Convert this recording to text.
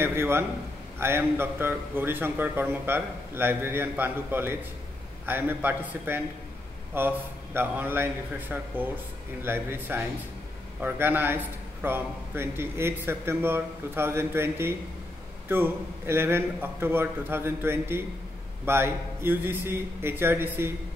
Everyone, I am Dr. Gauri Shankar Karmakar, Librarian, Pandu College. I am a participant of the online refresher course in Library Science organized from 28 September 2020 to 11 October 2020 by UGC HRDC